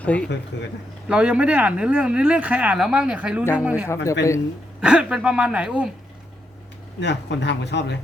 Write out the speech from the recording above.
เฮ้ย เพลินๆนะ เรายังไม่ได้อ่านเนื้อเรื่องเนื้อเรื่องใครอ่านแล้วมั่งเนี่ยใครรู้เรื่องมั่งเนี่ย ยังเลยครับ มัน เดี๋ยวไป เป็น เป็นประมาณไหนอุ้ม เนี่ยคนทำก็ชอบเลย